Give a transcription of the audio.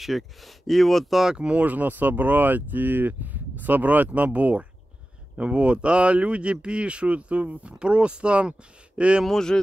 И вот так можно собрать набор. Вот. А люди пишут, просто, может.